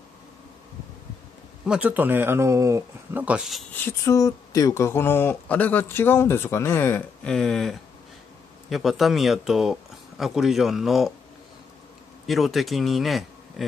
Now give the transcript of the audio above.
まあちょっとね、なんか質っていうか、この、あれが違うんですかね。やっぱタミヤとアクリジョンの色的にね、